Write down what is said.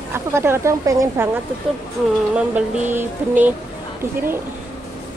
Aku kadang-kadang pengen banget itu membeli benih di sini.